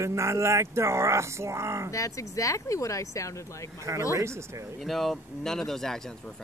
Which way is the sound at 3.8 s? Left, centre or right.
Right.